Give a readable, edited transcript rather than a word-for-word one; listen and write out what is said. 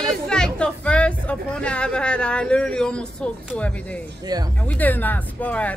She's like the first opponent I ever had that I literally almost talked to every day. Yeah. And we did not spar at